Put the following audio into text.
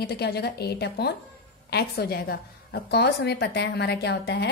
तो क्या हो जाएगा 8/x हो जाएगा। और कॉस हमें पता है हमारा क्या होता है।